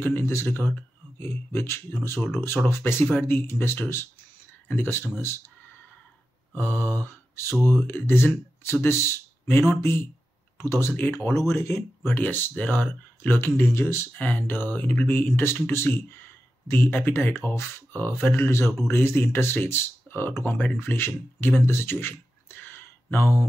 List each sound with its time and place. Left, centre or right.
0.0 s speech: left
6.5 s mantra: left
7.6 s speech: left
14.1 s speech: left